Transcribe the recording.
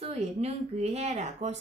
예능 귀해라고.